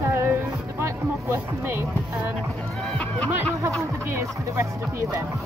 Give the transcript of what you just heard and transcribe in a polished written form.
So the bike come off worse than me. We might not have all the gears for the rest of the event.